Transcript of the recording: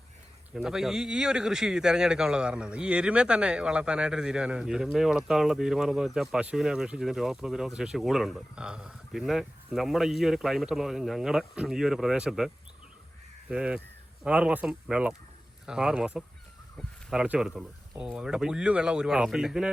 അപ്പൊ ഈ ഒരു കൃഷി തിരഞ്ഞെടുക്കാനുള്ള കാരണം എന്താ? ഈ എരുമയെ തന്നെ വളർത്താനായിട്ടൊരു തീരുമാനം? എരുമയെ വളർത്താനുള്ള തീരുമാനം എന്ന് വെച്ചാൽ പശുവിനെ അപേക്ഷിച്ച് ഇതിന് രോഗപ്രതിരോധ ശേഷി കൂടുതലുണ്ട്. പിന്നെ നമ്മുടെ ഈ ഒരു ക്ലൈമറ്റ് എന്ന് പറഞ്ഞാൽ ഞങ്ങളുടെ ഈ ഒരു പ്രദേശത്ത് 6 മാസം വെള്ളം, 6 മാസം വരൾച്ച വരത്തുള്ളൂ. ഓ, അവിടെ പുല്ല് വെള്ളം ഒരുപാട്. അപ്പോൾ ഇതിനെ.